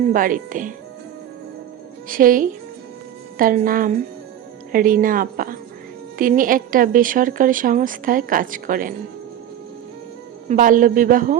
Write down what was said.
বাড়িতে। সেই তার নাম রিনা আপা। তিনি একটা বেসরকারি সংস্থায় কাজ করেন। বাল্যবিবাহ।